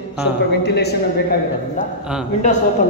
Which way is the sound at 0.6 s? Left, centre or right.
Left.